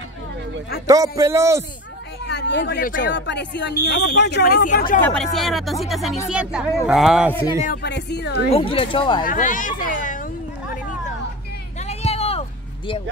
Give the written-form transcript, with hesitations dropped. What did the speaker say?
¡Tópelos! A Diego le veo parecido al niño que parecía de ratoncito Cenicienta. Ah, sí. Le veo parecido. Un kilo chova. Ajá, ese, un morenito. Dale, Diego. Diego.